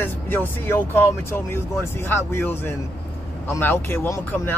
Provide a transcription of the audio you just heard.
Yo, CEO called me, told me he was going to see Hot Wheels, and I'm like, okay, well, I'm gonna come down.